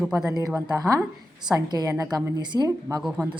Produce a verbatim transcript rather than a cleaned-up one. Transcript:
ರೂಪದಲ್ಲಿರುವಂತಹ ಸಂಖ್ಯೆಯನ್ನು ಗಮನಿಸಿ. ಮಗು ಒಂದು.